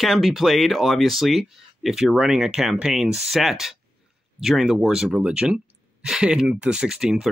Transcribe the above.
Can be played, obviously, if you're running a campaign set during the Wars of Religion in the 1630s.